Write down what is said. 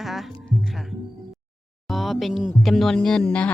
นะคะค่ะ ก็เป็นจำนวนเงินนะคะ